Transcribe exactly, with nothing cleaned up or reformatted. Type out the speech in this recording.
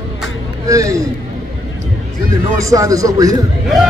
Hey, the north side is over here.